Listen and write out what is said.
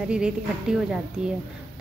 सारी रेत इकट्ठी हो जाती है।